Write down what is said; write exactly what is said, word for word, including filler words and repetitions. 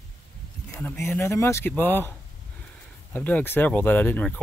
Gonna be another musket ball. I've dug several that I didn't record.